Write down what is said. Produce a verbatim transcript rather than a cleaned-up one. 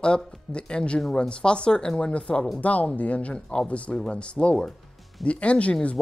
up, the engine runs faster, and when you throttle down, the engine obviously runs slower. The engine is